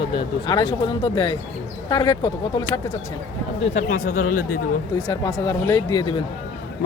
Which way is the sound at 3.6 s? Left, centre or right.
Left.